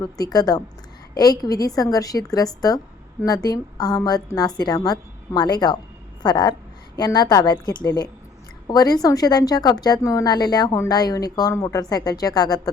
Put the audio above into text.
मारुती कदम, एक विधी संघर्षितग्रस्त नदीम अहमद नासिर अहमद मालेगाव फरार यांना ताब्यात घेतलेले. वरील संशयितांच्या कब्जात मिळून आलेल्या होंडा युनिकॉर्न मोटरसायकलच्या कागदपत्रांची.